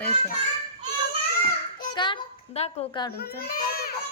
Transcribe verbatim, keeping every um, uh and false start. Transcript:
काढ, दाखव काढून, चल.